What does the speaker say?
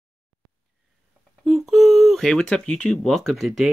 Woo-hoo. Hey, what's up, YouTube? Welcome to day